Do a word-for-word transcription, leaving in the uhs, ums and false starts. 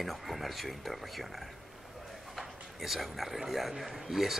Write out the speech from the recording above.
Menos comercio intrarregional. Esa es una realidad. Y esa